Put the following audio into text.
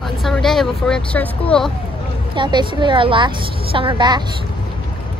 One summer day before we have to start school. Yeah, basically our last summer bash.